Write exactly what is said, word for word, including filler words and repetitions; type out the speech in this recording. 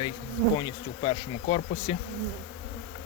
Повністю в першому корпусі.